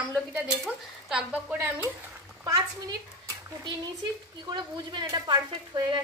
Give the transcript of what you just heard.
আমলকিটা দেখুন টকবক করে আমি 5 মিনিট ফুটিয়ে নিয়েছি। কি করে বুঝবেন এটা পারফেক্ট হয়ে গেছে?